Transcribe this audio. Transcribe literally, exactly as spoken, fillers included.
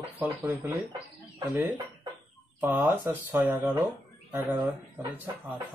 ফল করে ফেলি, তাহলে পাঁচ আর ছয় এগারো, এগারো, তাহলে হচ্ছে আট।